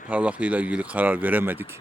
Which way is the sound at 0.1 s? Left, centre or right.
Centre.